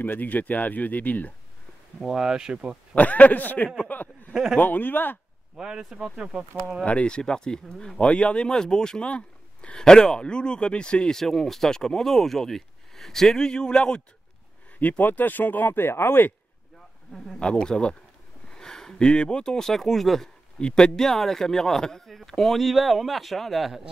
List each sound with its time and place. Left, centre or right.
0.0 s speech: left
2.0 s speech: centre
2.9 s speech: left
4.3 s speech: centre
4.6 s speech: left
5.6 s speech: centre
6.8 s speech: left
9.8 s speech: centre
14.8 s speech: left
17.4 s speech: centre
20.6 s speech: centre